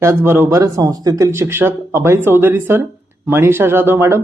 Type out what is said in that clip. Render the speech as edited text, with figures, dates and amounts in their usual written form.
त्याचबरोबर संस्थेतील शिक्षक अभय चौधरी सर, मनीषा जाधव मॅडम.